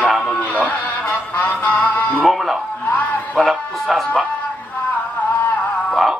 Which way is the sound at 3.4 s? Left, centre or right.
Centre.